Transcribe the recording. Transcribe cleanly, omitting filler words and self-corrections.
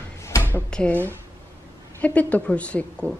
이렇게 햇빛도 볼 수 있고.